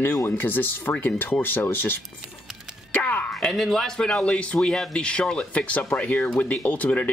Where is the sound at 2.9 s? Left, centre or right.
Left.